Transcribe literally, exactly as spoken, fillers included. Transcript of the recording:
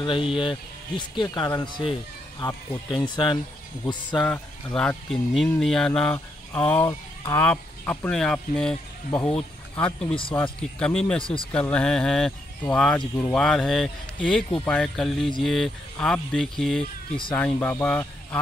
रही है, जिसके कारण से आपको टेंशन, गुस्सा, रात की नींद नहीं आना और आप अपने आप में बहुत आत्मविश्वास की कमी महसूस कर रहे हैं, तो आज गुरुवार है, एक उपाय कर लीजिए। आप देखिए कि साईं बाबा।